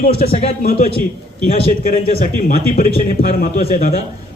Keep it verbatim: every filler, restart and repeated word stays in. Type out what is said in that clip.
गोष्ट सगळ्यात महत्वाची की ह्या शेतकऱ्यांच्यासाठी माती परीक्षण हे फार महत्वाचं आहे दादा.